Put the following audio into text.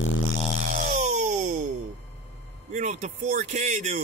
Oh! We went up to 4K, dude.